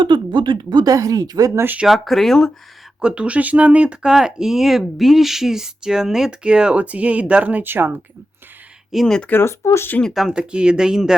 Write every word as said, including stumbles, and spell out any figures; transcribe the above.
Тут будуть, буде гріть? Видно, що акрил, котушечна нитка і більшість нитки оцієї дарничанки. І нитки розпущені, там такі де-інде.